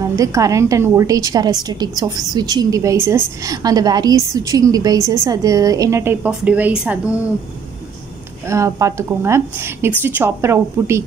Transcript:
வந்து current and voltage characteristics of switching devices, அந்த various சுவிட்சிங் டிவைசஸ், அது என்ன type of device அதுவும் பார்த்துக்கோங்க. Next chopper output.